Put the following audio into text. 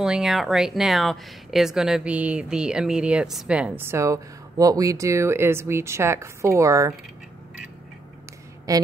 Pulling out right now is going to be the immediate spin. So what we do is we check for any